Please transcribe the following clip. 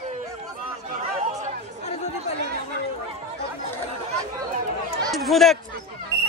ফুদেক।